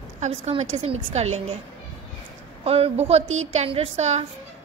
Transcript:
अब इसको हम अच्छे से मिक्स कर लेंगे और बहुत ही टेंडर सा।